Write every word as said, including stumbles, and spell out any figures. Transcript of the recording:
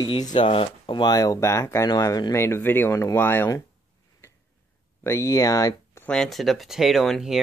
These uh, a while back. I know I haven't made a video in a while. But yeah, I planted a potato in here.